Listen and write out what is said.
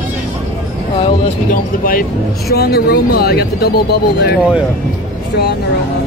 Alright, old SB going for the bite. Strong aroma. I got the double bubble there. Oh yeah. Strong aroma.